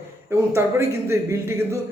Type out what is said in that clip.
এবং তারপরেই কিন্তু এই বিলটি কিন্তু